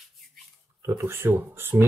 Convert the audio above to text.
Вот эту всю смесь.